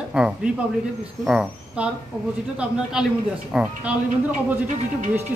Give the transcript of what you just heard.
ৰিপাব্লিকেন school, তাৰ অপজিটত আপোনাৰ কালী মন্দিৰ আছে। কালী মন্দিৰৰ অপজিটত যিটো VST।